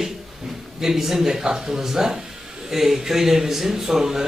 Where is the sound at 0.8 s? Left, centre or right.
Centre.